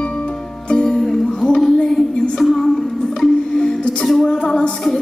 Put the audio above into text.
Du håller ingens hand. Du tror att alla skulle.